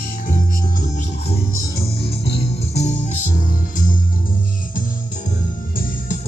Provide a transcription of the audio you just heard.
Στο τέλος γίνεται μισάνθρωπος. Δεν.